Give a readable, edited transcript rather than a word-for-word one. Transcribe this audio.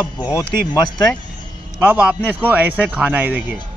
बहुत ही मस्त है। अब आपने इसको ऐसे खाना है, देखिए।